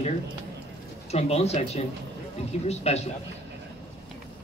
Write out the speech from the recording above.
Trombone section, and Kiefer Special.